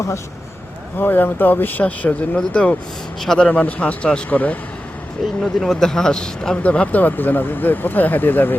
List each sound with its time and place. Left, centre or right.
0.9 s speech: left
5.2 s speech: centre; by 8.5 s left